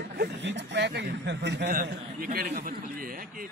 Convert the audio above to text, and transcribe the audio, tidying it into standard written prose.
बीच pack ही। ये कहने का मतलब ये है कि।